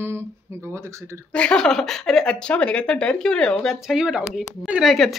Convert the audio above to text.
बहुत एक्साइटेड। अरे अच्छा बनेगा, इतना डर क्यों रहे हो? मैं अच्छा ही बनाऊंगी। लग रहा है कि अच्छा।